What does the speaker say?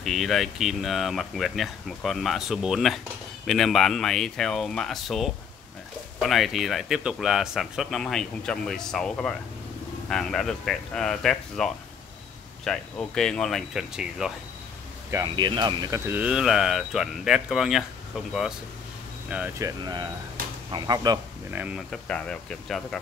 Khí Daikin mặt nguyệt nhé, một con mã số 4 này. Bên em bán máy theo mã số. Con này thì lại tiếp tục là sản xuất năm 2016 các bạn ạ. Hàng đã được test dọn, chạy ok ngon lành chuẩn chỉ rồi. Cảm biến ẩm các thứ là chuẩn đét các bác nhé, không có chuyện hỏng hóc đâu. Bên em tất cả đều kiểm tra tất cả.